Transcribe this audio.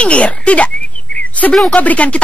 Minggir. Tidak. Sebelum kau berikan kita